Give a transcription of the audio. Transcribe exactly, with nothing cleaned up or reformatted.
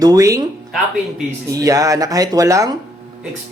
Doing Copy and paste system. Yan, na kahit walang